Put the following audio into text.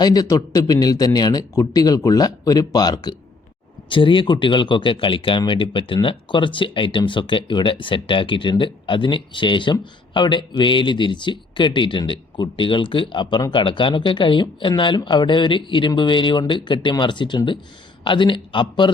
അതിന്റെ തൊട്ട് പിന്നിൽ തന്നെയാണ് കുട്ടികൾക്കുള്ള ഒരു പാർക്ക്. ചെറിയ കുട്ടികൾക്കൊക്കെ കളിക്കാൻ വേണ്ടി പറ്റുന്ന കുറച്ച് ഐറ്റംസൊക്കെ ഇവിടെ സെറ്റാക്കിയിട്ടുണ്ട്. അതിന് ശേഷം അവിടെ വേലി തിരിച്ച് കെട്ടിയിട്ടുണ്ട്. കുട്ടികൾക്ക് അപ്പുറം കടക്കാനൊക്കെ കഴിയും, എന്നാലും അവിടെ ഒരു ഇരുമ്പ് വേലി കൊണ്ട് കെട്ടി മറിച്ചിട്ടുണ്ട്. അതിന് അപ്പുറ.